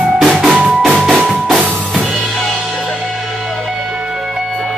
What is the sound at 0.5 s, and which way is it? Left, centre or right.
Drum, right.